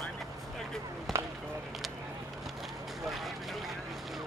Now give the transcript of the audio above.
I couldn't believe they caught it.